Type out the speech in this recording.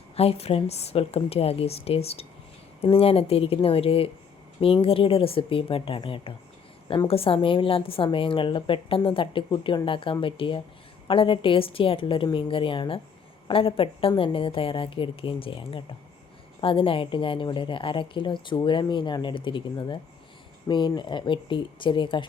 Hi friends, welcome to Agi's Taste. ഇന്ന് ഞാൻ എത്തിയിരിക്കുന്ന ഒരു മീൻകറിയുടെ റെസിപ്പിയുമായിട്ടാണ് കേട്ടോ. നമുക്ക് സമയമില്ലാത്ത സമയങ്ങളിൽ പെട്ടെന്ന് തട്ടിക്കൂട്ടി ഉണ്ടാക്കാൻ പറ്റിയ വളരെ ടേസ്റ്റി ആയിട്ടുള്ളൊരു മീൻകറിയാണ്. വളരെ പെട്ടെന്ന് തന്നെ ഇത് തയ്യാറാക്കി എടുക്കുകയും ചെയ്യാം കേട്ടോ. അപ്പോൾ അതിനായിട്ട് ഞാനിവിടെ ഒരു 1/2 കിലോ ചൂരമീനാണ് എടുത്തിരിക്കുന്നത്. മീൻ വെട്ടി ചെറിയ.